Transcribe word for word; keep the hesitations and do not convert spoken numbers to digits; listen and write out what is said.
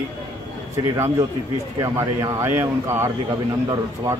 श्री रामज्योति बिष्ट के हमारे यहाँ आए हैं, उनका हार्दिक अभिनंदन और स्वागत।